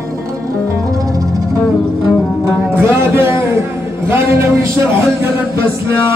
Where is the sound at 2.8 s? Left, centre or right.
Right.